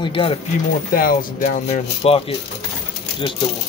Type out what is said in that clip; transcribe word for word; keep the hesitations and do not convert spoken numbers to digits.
Only got a few more thousand down there in the bucket just to